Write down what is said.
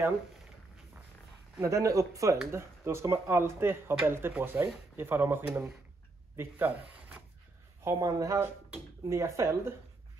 När den är uppfälld, då ska man alltid ha bälte på sig ifall maskinen vickar. Har man den här nedfälld,